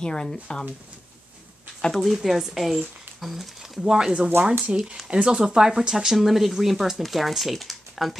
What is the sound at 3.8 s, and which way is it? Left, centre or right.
Speech, centre.